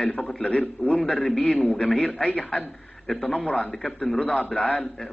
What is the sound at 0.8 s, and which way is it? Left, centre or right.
Speech, left.